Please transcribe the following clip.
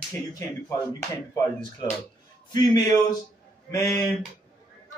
You can't be part of this club. Females, man.